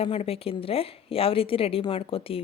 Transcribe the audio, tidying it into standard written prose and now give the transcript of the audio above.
ಮಾಡಬೇಕೆಂದ್ರೆ ಯಾವ ರೀತಿ ರೆಡಿ ಮಾಡ್ಕೋತೀವಿ.